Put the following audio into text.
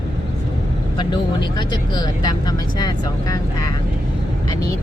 ประดู่นี่เขาจะเกิดตามธรรมชาติสองข้างทาง อันนี้